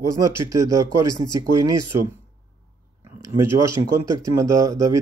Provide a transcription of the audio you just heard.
Označite da korisnici koji nisu među vašim kontaktima da vide.